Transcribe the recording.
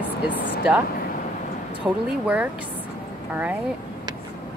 Is stuck. Totally works. All right.